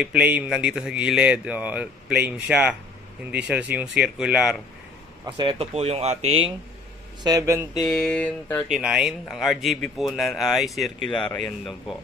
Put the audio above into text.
Flame nandito sa gilid. Flame siya. Hindi siya yung circular. Kasi ito po yung ating 1739. Ang RGB po nan ay circular. Ayan lang po.